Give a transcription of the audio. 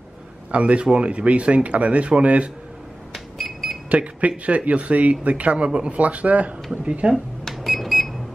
And this one is your VSync, and then this one is take a picture. You'll see the camera button flash there, if you can.